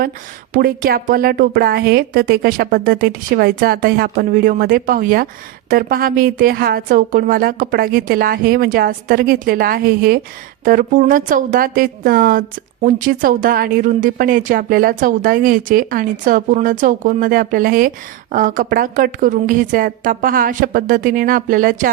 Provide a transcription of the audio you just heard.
पुढे कॅपवाला टोपडा आहे, तर ते कशा पद्धतीने शिवायचं आता ह्या आपण व्हिडिओमध्ये पाहूया. तर पहा, मी इथे हा चौकोनवाला कपडा घेतलेला आहे, म्हणजे अस्तर घेतलेला आहे हे. तर पूर्ण 14 ते उंची 14 आणि रुंदी पण याची आपल्याला 14 घ्यायचे आणि पूर्ण चौकोनमध्ये आपल्याला हे कपडा कट करून घ्यायचा आहे. आता पहा, अशा पद्धतीने ना आपल्याला 4